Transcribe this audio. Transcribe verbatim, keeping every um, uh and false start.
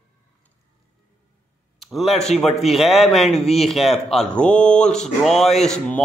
Let's see what we have, and we have a Rolls Royce.